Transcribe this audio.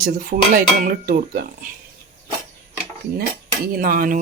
ഇത് ഫുള്ളായിട്ട് നമ്മൾ ഇട്ട് കൊടുക്കുകയാണ്. പിന്നെ ഈ 400.